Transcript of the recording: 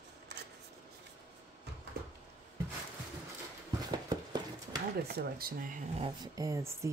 The other selection I have is the